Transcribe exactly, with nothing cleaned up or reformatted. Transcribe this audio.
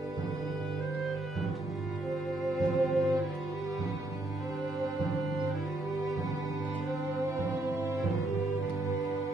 (no speech)